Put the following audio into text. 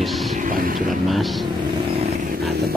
Pancuran Mas. Nah,